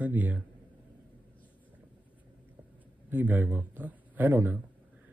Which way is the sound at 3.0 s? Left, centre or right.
Centre.